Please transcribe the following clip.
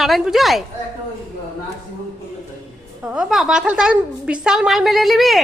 নারায়ণ পূজায়? ও বাবা, তাহলে তার বিশাল মাল মেরে নিবি।